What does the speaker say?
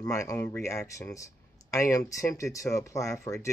My own reactions. I am tempted to apply for additional.